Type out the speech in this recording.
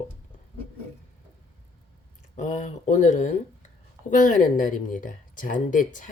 오늘은 호강하는 날입니다. 잔대.